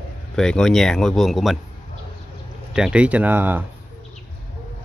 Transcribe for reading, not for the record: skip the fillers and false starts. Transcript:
Về ngôi nhà, ngôi vườn của mình, trang trí cho nó.